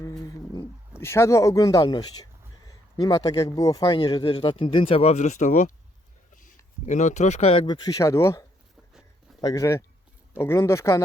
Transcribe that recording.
Siadła ôglōndalność. Niy ma tak, jak było fajnie, że ta tyndyncyjŏ była wzrostowŏ. No troszka jakby przisiadło. Także ôglōndŏsz kanał.